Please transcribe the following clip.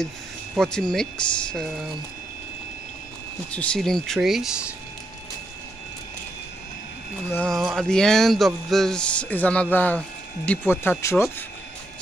Potting mix into seeding trays. Now at the end of this is another deep water trough.